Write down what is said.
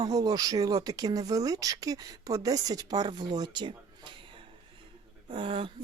Наголошую, лотики невеличкі, по 10 пар в лоті.